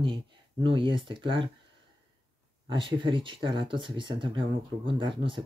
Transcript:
Nu este clar. Aș fi fericită la tot să vi se întâmple un lucru bun, dar nu se